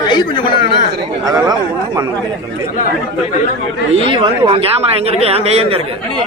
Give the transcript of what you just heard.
அதெல்லாம் ஒன்றும் பண்ண முடியாது தம்பி. நீ வந்து உன் கேமரா எங்க இருக்கு, என் கை எங்க இருக்கு?